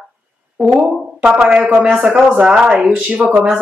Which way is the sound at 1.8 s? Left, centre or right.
Right.